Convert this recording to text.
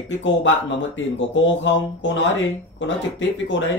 Cái cô bạn mà mượn tiền của cô không? Cô nói đi, cô nói trực tiếp với cô đấy.